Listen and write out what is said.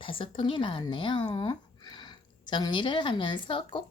5통이 나왔네요. 정리를 하면서 꼭.